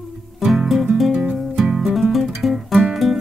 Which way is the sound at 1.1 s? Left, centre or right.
Right.